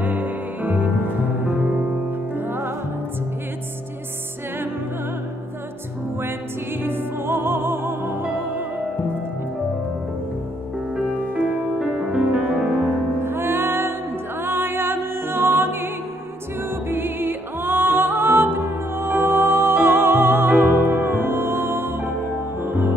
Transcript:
But it's December the 24th, and I am longing to be up north.